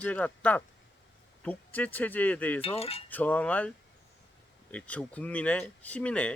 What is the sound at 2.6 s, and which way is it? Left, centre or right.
Speech, left.